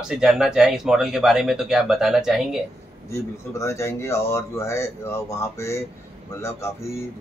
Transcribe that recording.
आपसे जानना चाहें इस मॉडल के बारे में तो क्या आप बताना चाहेंगे? जी बिल्कुल बताना चाहेंगे। और जो है वहाँ पे मतलब काफ़ी।